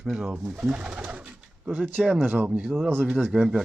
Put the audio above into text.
Żałobniki. Tylko że ciemne żałobniki, to od razu widać gołębia.